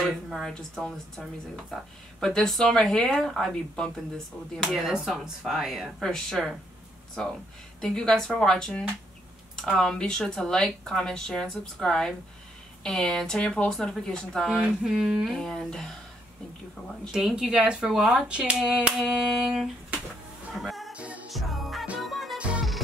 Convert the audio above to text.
From her. I just don't listen to her music like that. But this song right here, I be bumping this OD. Yeah, this song's fire. For sure. So, thank you guys for watching. Be sure to like, comment, share, and subscribe. And turn your post notifications on. And thank you for watching. Thank you guys for watching.